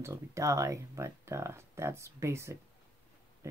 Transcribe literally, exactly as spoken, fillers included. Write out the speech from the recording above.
Until we die, but uh, that's basic.